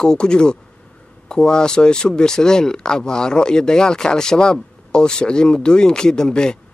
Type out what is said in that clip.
Uu ku jiro, kuwaasoo isu biirsadeen abaaro iyo dagaalka Al-Shabaab oo socday muddooyinkii dambe.